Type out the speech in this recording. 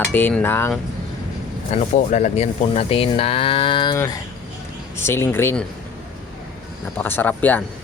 Natin ng ano po, lalagyan po natin ng siling green. Napakasarap yan.